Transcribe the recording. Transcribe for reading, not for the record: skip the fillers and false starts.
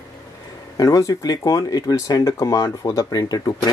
And once you click on, it will send a command for the printer to print.